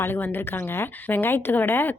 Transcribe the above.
ஆளுங்க வந்திருக்காங்க. வெங்காயத்துக்கு விட.